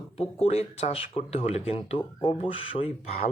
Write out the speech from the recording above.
পুকুরে চাষ করতে হলে কিন্তু অবশ্যই ভালো।